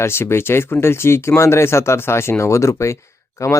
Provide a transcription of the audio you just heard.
442 क्विंटलची किमान दर आहे 7,690 रुपये, कमाल.